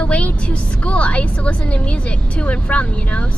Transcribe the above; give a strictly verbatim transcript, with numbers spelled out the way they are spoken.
The way to school, I used to listen to music to and from, you know.